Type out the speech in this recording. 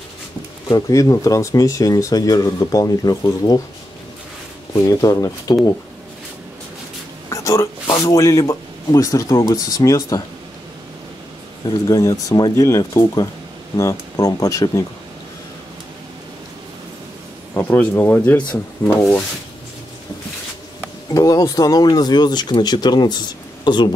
Как видно, трансмиссия не содержит дополнительных узлов, планетарных втулок, которые позволили бы быстро трогаться с места и разгоняться. Самодельная втулка на промподшипниках. По просьбе владельца нового была установлена звездочка на 14 зубов.